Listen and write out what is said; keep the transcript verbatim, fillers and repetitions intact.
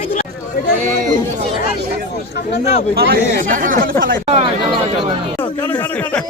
কেন কেন কেন?